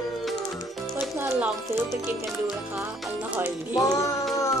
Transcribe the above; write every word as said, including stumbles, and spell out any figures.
เพื่อนๆลองซื้อไปกินกันดูนะคะ อร่อยดี มาก